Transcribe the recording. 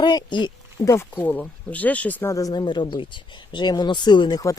І довкола. Вже щось треба з ними робити. Вже йому сили не вистачає.